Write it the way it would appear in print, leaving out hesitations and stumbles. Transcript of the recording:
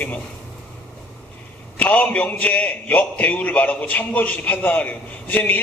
개만. 다음 명제 역대우를 말하고 참거짓을 판단하래요. 선생님이.